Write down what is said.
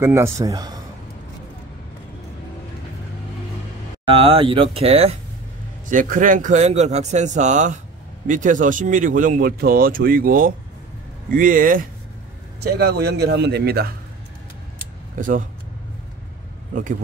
끝났어요. 자, 이렇게 이제 크랭크 앵글 각 센서 밑에서 10mm 고정 볼트 조이고 위에 잭하고 연결하면 됩니다. 그래서 이렇게.